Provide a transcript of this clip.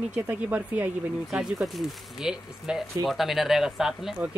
नीचे तक ये बर्फी आएगी बनी हुई, काजू कतली। ये इसमें बॉटम इनर रहेगा साथ में।